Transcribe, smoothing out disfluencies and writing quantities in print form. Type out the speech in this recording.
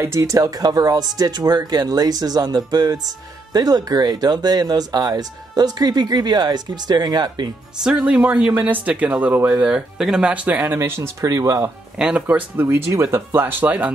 Detail coverall stitch work and laces on the boots. They look great, don't they? And those eyes. Those creepy, creepy eyes keep staring at me. Certainly more humanistic in a little way there. They're gonna match their animations pretty well. And of course, Luigi with a flashlight on